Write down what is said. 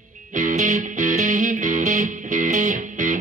(no speech)